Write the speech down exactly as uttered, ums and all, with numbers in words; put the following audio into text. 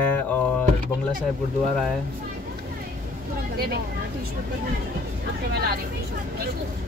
और बंगला साहिब गुरुद्वारा है।